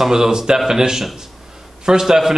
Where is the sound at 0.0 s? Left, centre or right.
Centre.